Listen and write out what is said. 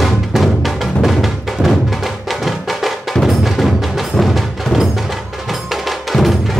(no speech)